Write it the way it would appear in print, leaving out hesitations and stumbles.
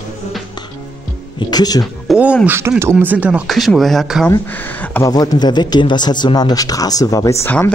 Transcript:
Die Küche. Oh, stimmt, oben sind ja noch Küchen, wo wir herkamen. Aber wollten wir weggehen, was halt so nah an der Straße war. Aber jetzt haben wir